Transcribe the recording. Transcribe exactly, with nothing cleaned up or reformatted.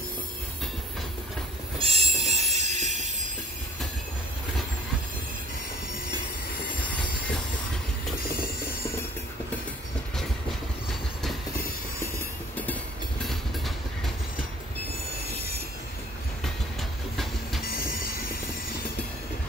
(no speech)